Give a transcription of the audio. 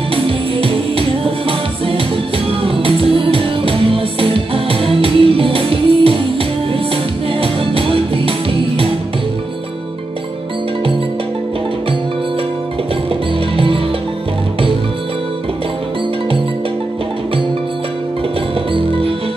Vou fazer de tudo pra ela ser a rainha. Penso nela noite e dia.